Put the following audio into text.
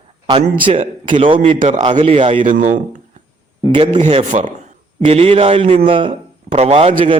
5 kilometre അകലെയായിരുന്നു ഗത്ത് heifer. ഗലീലായിൽ നിന്ന് പ്രവാചകൻ.